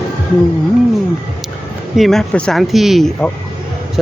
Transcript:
นี่ไหม เป็นสถานที่